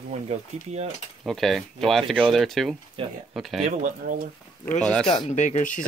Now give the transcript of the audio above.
Everyone goes pee pee up. Okay. Do I have to go there too? Yeah. Okay. Do you have a lint roller? Rosie's gotten bigger. She's